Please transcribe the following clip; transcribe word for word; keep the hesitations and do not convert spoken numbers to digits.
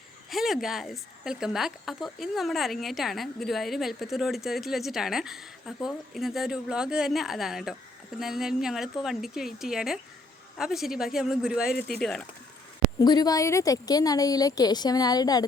Hello guys, welcome back. അപ്പോൾ ഇന്ന് നമ്മുടെ അരങ്ങേറ്റാണ്, ഗുരുവായൂർ മേൽപ്പത്തൂർ ഓഡിറ്റോറിയത്തിൽ വെച്ചിട്ടാണ്. അപ്പോൾ ഇന്നത്തെ ഒരു വ്ളോഗ് തന്നെ അതാണ് കേട്ടോ. അപ്പോൾ എന്തായാലും ഞങ്ങളിപ്പോൾ വണ്ടിക്ക് വെയിറ്റ് ചെയ്യാണ്. അപ്പോൾ ശരി, ബാക്കി നമ്മൾ ഗുരുവായൂർ എത്തിയിട്ട് കാണാം. ഗുരുവായൂർ തെക്കേ നടയിലെ കേശവനാരുടെ.